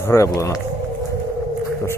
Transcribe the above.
Греблена.